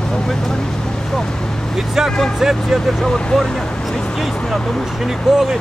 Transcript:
Економічному всьому. І ця концепція державотворення не здійснена, тому що ніколи.